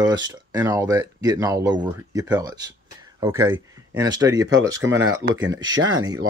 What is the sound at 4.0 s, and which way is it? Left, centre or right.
Speech, centre.